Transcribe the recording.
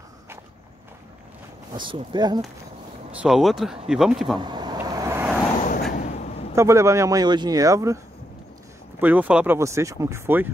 A sua perna, a sua outra, e vamos que vamos. Então eu vou levar minha mãe hoje em Évora. Depois eu vou falar pra vocês como que foi.